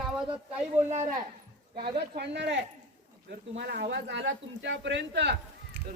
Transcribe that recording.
आवाजात काही बोलणार आहे, कागद फाडणार आहे. जर तुम्हाला आवाज आला तुमच्यापर्यंत तर.